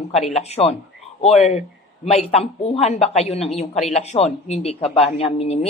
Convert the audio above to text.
Karelasyon? Or may tampuhan ba kayo ng iyong karelasyon? Hindi ka ba niya minimiss?